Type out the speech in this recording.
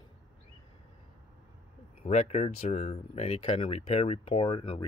Records or any kind of repair report or